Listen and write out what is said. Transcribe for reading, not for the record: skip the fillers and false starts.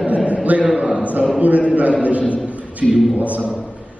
Later on. So, Una, congratulations to you also.